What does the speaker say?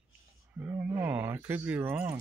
I don't know. I could be wrong.